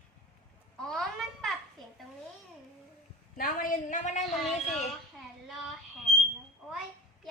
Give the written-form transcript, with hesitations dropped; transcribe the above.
อ๋อ มันปรับเสียงตรงนี้ น้องมายืนน้องมานั่งตรงนี้สิ Hello hello โอ้ย